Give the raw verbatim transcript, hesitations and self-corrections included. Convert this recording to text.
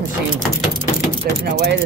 Machine. There's no way.